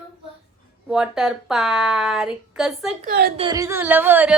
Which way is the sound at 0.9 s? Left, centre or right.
Centre.